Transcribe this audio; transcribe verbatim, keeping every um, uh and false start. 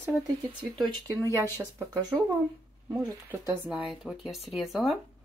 Вот эти цветочки, но я сейчас покажу вам. Может, кто-то знает. Вот я срезала.